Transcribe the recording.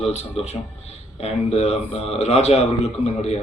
சந்தோஷம். அண்ட் ராஜா அவர்களுக்கும் என்னுடைய.